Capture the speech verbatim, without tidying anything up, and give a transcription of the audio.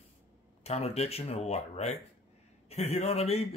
Contradiction or what, right? You know what I mean?